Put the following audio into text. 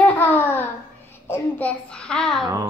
In this house.